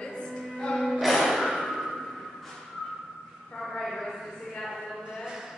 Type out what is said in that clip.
Front right wrist, you see that a little bit?